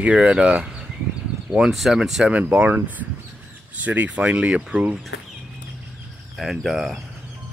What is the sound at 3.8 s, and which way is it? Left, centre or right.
Speech, right.